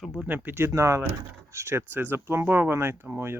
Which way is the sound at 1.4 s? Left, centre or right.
Right.